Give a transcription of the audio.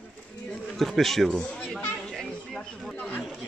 45 euro.